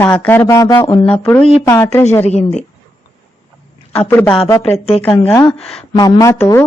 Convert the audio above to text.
సాకార్ బాబా ఉన్నప్పుడు ఈ పాత్ర జరిగింది. అప్పుడు బాబా ప్రత్యేకంగా మమ్మతో